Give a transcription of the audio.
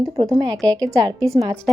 কিন্তু প্রথমে একে একে 4 পিস মাছটা।